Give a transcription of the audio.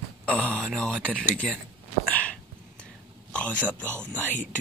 Oh no, I did it again. I was up the whole night.